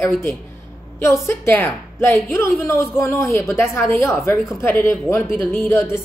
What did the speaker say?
Everything. Yo, sit down. Like, you don't even know what's going on here, but that's how they are. Very competitive, want to be the leader, this.